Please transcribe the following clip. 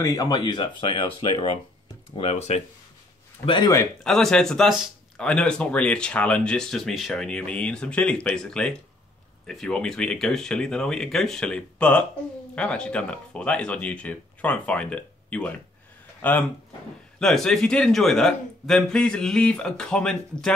I might use that for something else later on. Although we'll see. But anyway, as I said, so that's, I know it's not really a challenge, it's just me showing you me eating some chilies, basically. If you want me to eat a ghost chili, then I'll eat a ghost chili. But I've actually done that before. That is on YouTube. Try and find it. You won't. No, so if you did enjoy that, then please leave a comment down.